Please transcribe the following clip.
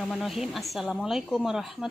Bismillahirrahmanirrahim. Assalamualaikum.